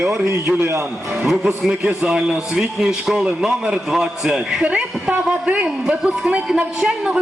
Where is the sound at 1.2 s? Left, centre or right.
Centre.